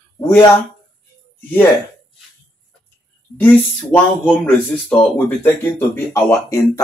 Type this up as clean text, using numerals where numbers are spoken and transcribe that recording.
Where here, this 1 ohm resistor will be taken to be our internal.